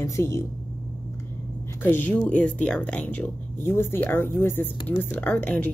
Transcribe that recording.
To you. Because you is the earth angel. You is the earth. You is the earth angel.